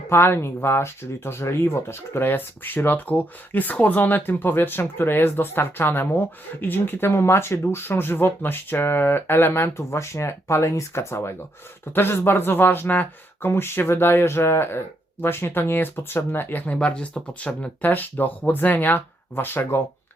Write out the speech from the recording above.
Palnik wasz, czyli to żeliwo też, które jest w środku, jest chłodzone tym powietrzem, które jest dostarczane mu i dzięki temu macie dłuższą żywotność elementów właśnie paleniska całego. To też jest bardzo ważne. Komuś się wydaje, że właśnie to nie jest potrzebne, jak najbardziej jest to potrzebne też do chłodzenia waszego